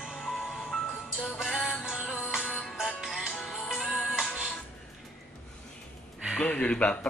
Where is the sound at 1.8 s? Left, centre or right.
Centre.